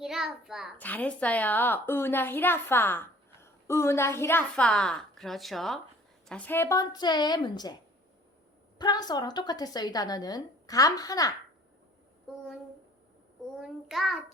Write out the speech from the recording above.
Jirafa. 잘했어요. Una jirafa. Una jirafa. 그렇죠. 자, 세 번째 문제. 프랑스어랑 똑같았어요. 이 단어는. 감 하나. Un.